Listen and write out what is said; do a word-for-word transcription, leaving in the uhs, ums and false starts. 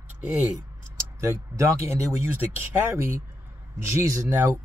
Hey, the donkey, and they were used to carry Jesus. Now,